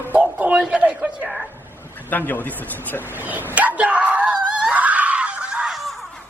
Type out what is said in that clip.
꼭 올게 될 것이야. 그딴 게 어딨어, 진짜. 간다!